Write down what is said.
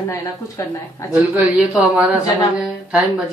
है ना कुछ करना है। अच्छा। बिल्कुल, ये तो हमारा समझ टाइम बच।